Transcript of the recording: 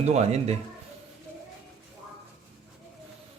운동 아닌데.